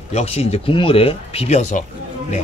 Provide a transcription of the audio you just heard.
역시 이제 국물에 비벼서. 네.